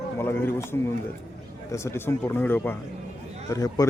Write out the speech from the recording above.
तुम्हाला घरी बसून समजून जाईल. त्यासाठी संपूर्ण व्हिडिओ पहा. तर हे.